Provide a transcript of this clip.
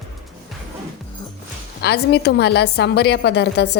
आज मी तुम्हाला सांबर या पदार्थाचं